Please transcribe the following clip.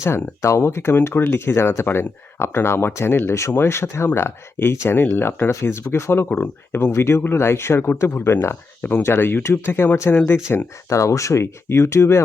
চান তাও আমাকে কমেন্ট করে লিখে জানাতে পারেন। আপনারা আমার চ্যানেল সময়ের সাথে আমরা এই চ্যানেল আপনারা ফেসবুকে ফলো করুন এবং ভিডিওগুলো লাইক শেয়ার করতে ভুলবেন না। এবং যারা ইউটিউব থেকে আমার চ্যানেল দেখছেন তারা অবশ্যই ইউটিউবে।